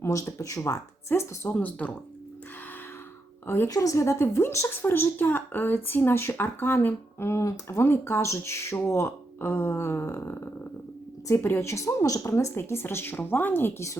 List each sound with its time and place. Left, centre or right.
0.0 s a woman's voice: left
1.5 s speech: centre
3.4 s a woman's voice: left
3.7 s a woman's voice: left